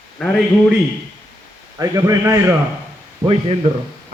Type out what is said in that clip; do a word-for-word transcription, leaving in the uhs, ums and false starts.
நரை கூடி அதுக்கப்புறம் என்ன ஆயிரும்? போய் சேர்ந்துடுறோம்.